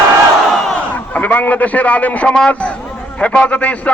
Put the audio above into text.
আমি বাংলাদেশের আলেম সমাজ, হেফাজতে ইসলাম।